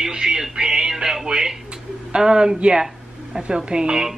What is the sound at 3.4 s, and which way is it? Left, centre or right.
Speech, right.